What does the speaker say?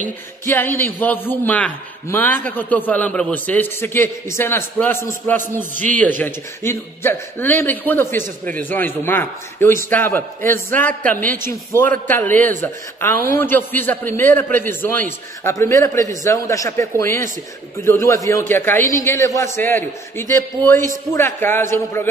Que ainda envolve o mar. Marca que eu estou falando para vocês, que isso é nos próximos dias, gente. E lembra que quando eu fiz essas previsões do mar, eu estava exatamente em Fortaleza, aonde eu fiz a primeira previsão da Chapecoense, do avião que ia cair, ninguém levou a sério. E depois, por acaso, eu no programa